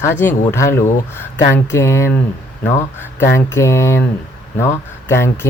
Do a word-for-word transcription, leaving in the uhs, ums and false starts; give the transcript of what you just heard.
စားခြင်းကိုထိုင်းလိုကန်ကင်နော်ကန်ကင်နော်ကန်ကင်။